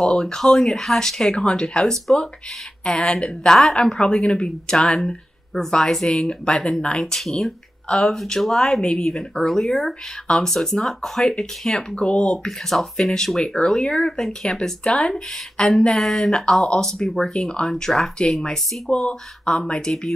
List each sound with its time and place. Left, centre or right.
0.2 s speech: centre
7.2 s speech: centre
14.9 s speech: centre
17.0 s speech: centre